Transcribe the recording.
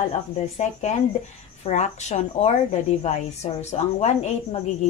Of the second fraction or the divisor. So, ang 1/8 magiging